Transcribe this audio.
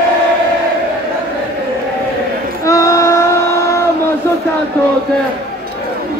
Ah, ma soltanto te.